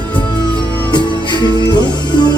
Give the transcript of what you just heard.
큰 것도.